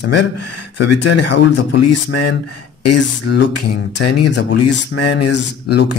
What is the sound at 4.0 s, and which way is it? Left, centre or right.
Speech, left.